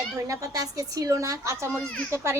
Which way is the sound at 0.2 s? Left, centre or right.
Right.